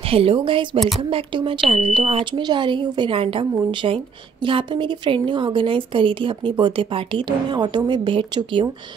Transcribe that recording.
Hello guys, welcome back to my channel. तो आज मैं जा रही हूँ वेरांडा मूनशाइन। यहाँ पर मेरी फ्रेंड ने ऑर्गेनाइज़ करी थी अपनी बर्थडे पार्टी, तो मैं ऑटो में बैठ चुकी हूँ।